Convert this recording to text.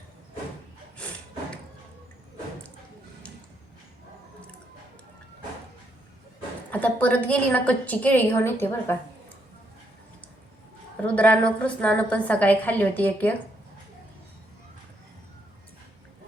आता परत गेली ना कच्ची केळी घेऊन येते बरं का. रुद्रानं कृष्णानं पण सकाळी खाल्ली होती एक एक.